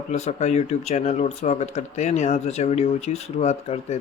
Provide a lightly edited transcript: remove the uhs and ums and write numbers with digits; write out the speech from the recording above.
आपलं सकाळ यूट्यूब चॅनलवर स्वागत करते आणि आजच्या व्हिडिओची सुरुवात करते.